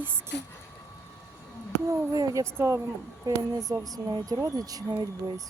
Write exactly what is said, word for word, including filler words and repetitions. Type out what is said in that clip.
Ну, ви, я б сказала, ви не зовсім навіть родичі, навіть близько.